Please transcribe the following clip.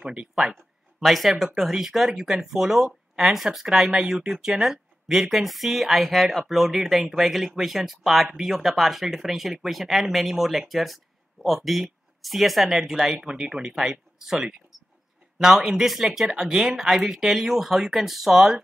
2025. Myself, Dr. Harish Garg. You can follow and subscribe my YouTube channel, where you can see I had uploaded the integral equations, part B of the partial differential equation, and many more lectures of the CSIR NET July 2025 solutions. Now in this lecture again, I will tell you how you can solve